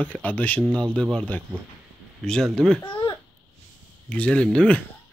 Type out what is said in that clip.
Bak adaşının aldığı bardak bu. Güzel değil mi? Güzelim değil mi?